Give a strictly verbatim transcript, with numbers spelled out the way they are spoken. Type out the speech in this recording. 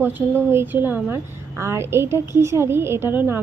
পছন্দ হয়েছিল আমার। আর এইটা কী শাড়ি, এটারও নাম।